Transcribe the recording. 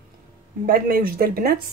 من بعد ما يوجد البنات.